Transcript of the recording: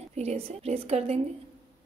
फिर ऐसे प्रेस कर देंगे।